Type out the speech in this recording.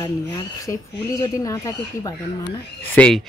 নিয়ে, আর সেই ফুলই যদি না থাকে কি বাগান মানায়? সেই।